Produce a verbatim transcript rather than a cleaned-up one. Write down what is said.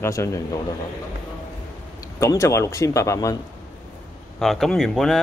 大家想象到啦。咁就話六千八百蚊。啊，咁原本咧。